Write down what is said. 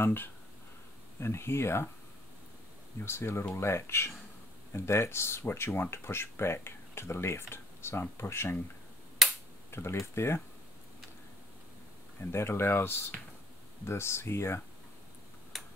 And in here you'll see a little latch, and that's what you want to push back to the left. So I'm pushing to the left there, and that allows this here.